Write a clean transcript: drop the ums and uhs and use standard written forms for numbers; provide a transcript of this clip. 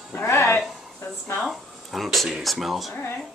All right. Does it smell? I don't see any smells. All right.